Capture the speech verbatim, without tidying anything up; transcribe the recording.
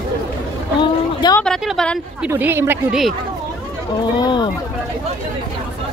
Oh, jauh berarti Lebaran di Dudi, Imlek Dudi. Oh.